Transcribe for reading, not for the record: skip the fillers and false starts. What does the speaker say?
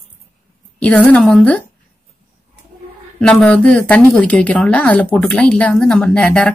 இதை வந்து நம்ம வந்து தண்ணி கொதிக்க வைக்கிறோம்ல, அதில் போட்டுக்கலாம். இல்லை வந்து நம்ம டைரக்ட்.